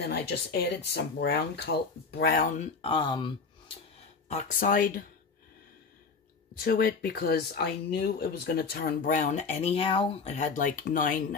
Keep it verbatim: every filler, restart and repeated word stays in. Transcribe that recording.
Then I just added some brown color, brown um, oxide to it because I knew it was going to turn brown anyhow. It had like nine.